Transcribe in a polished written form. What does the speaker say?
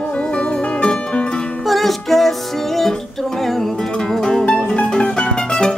Para esquecer do tormento.